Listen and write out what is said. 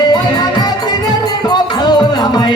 ওই দিনের মফুল আমায়।